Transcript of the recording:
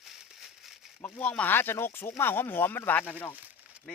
มะม่วงมหาชนกสุกมาหอมๆ หวานๆ นะพี่น้อง